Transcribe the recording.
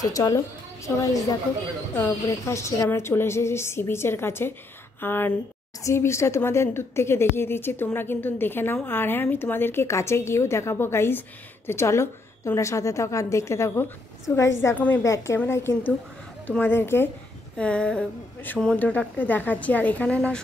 তো চলো সবাই দেখো, ব্রেকফাস্ট সেরে আমরা চলে এসেছি সি বিচের কাছে। আর সি বিচটা তোমাদের দূর থেকে দেখিয়ে দিচ্ছি, তোমরা কিন্তু দেখে নাও। আর হ্যাঁ, আমি তোমাদেরকে কাছে গিয়েও দেখাবো গাইজ। তো চলো তোমরা সাথে থাকো আর দেখতে থাকো। সো গাইজ দেখো, আমি ব্যাক ক্যামেরায় কিন্তু তোমাদেরকে সমুদ্রটাকে দেখাচ্ছি। আর এখানে না।